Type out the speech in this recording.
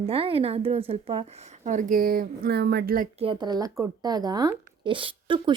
ಏನಾದರೂ ಒಂದು ಸ್ವಲ್ಪ ಅವ್ರಿಗೆ ಮಡ್ಲಕ್ಕಿ ಆ ಥರ ಎಲ್ಲ ಕೊಟ್ಟಾಗ ಎಷ್ಟು ಖುಷಿ.